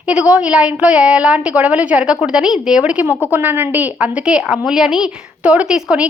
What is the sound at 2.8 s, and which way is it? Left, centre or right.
A woman's voice, centre.